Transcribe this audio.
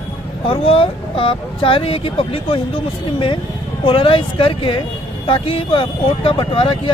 और वो चाह रही है कि पब्लिक को हिंदू मुस्लिम में पोलराइज करके ताकि वोट का बंटवारा किया।